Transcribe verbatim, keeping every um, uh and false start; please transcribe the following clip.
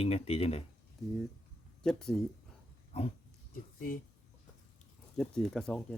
ไหมตีจังได ตีเจ็ดสี่ เจ็ดสี่ เจ็ดสี่กับสองเจ็ด.